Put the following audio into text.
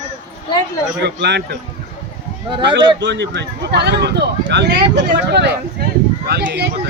ఇదిగో ప్లాంట్ తగలొద్దు అని చెప్పిన. గాలికి ఎగిరిపోతుంది. గాలికి ఎగిరిపోతుంది.